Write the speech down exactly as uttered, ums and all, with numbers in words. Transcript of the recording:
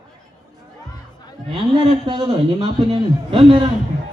ಹೆಂಗಾರ ತೆಗೆದು ನಿಮ್ಮ ಅಪ್ಪನೇನು ಸುಮ್ಮನೆ.